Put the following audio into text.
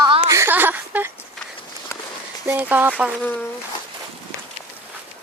내 가방.